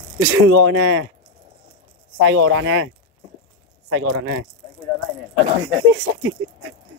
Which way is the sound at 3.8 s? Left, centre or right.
Right.